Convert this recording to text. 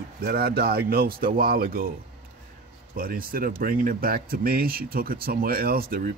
That I diagnosed a while ago. But instead of bringing it back to me, she took it somewhere else. They